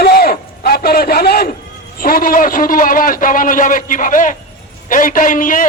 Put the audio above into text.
আপনারা জানেন, শুধু আর শুধু আওয়াজ দাবানো যাবে কিভাবে, এইটাই নিয়ে।